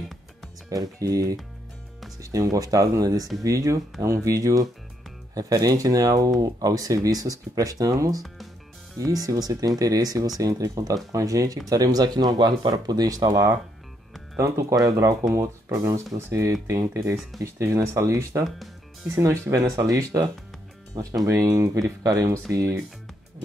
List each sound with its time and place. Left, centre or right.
0.7 s speech: right
2.3 s speech: right
14.3 s speech: right
19.5 s speech: right